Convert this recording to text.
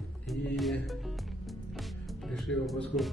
И пришли вопрос.